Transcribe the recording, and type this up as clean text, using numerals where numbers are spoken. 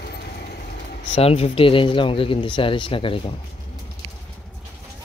750 ரேஞ்சில் உங்களுக்கு இந்த சாரீஸ்லாம் கிடைக்கும்.